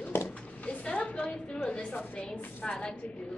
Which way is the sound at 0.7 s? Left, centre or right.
Left.